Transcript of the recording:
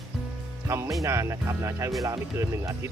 ทำไม่นานนะครับนะใช้เวลาไม่เกิน 1 อาทิตย์